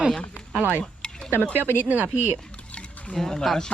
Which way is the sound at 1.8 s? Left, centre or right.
Right.